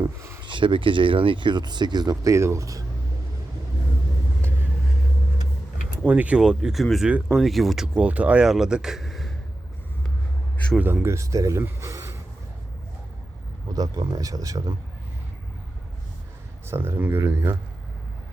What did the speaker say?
Şebeke ceyranı 238.7 volt. 12 volt yükümüzü 12,5 volta ayarladık. Şuradan gösterelim. Odaklamaya çalışalım. Sanırım görünüyor.